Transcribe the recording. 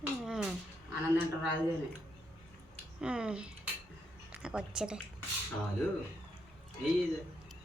ఆనందం అంటే రాదు కానీ. నాకు వచ్చింది. చాలు. వెయ్యి.